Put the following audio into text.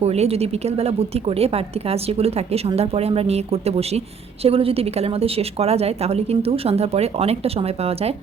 করলে যদি বিকেলবেলা বুদ্ধি করে বাড়তি কাজ যেগুলো থাকে সন্ধ্যার পরে আমরা নিয়ে করতে বসি, সেগুলো যদি বিকালের মধ্যে শেষ করা যায় তাহলে কিন্তু সন্ধ্যার পরে অনেকটা সময় পাওয়া যায়।